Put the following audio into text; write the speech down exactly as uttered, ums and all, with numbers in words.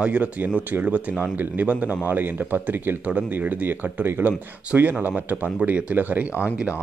ஆயிரத்தி எண்ணூற்றி எழுபத்தி நான்கில் நிபந்தன மாலை என்ற பத்திரிகையில் தொடர்ந்து எழுதிய கட்டுரைகளும் சுயநலமற்ற பண்புடைய திலகரை ஆங்கில.